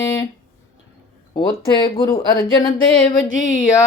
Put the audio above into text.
اوتھے گرو ارجن دیو جی۔